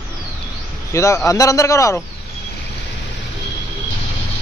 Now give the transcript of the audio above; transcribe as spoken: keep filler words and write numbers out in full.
सीधा अंदर अंदर करो आरो।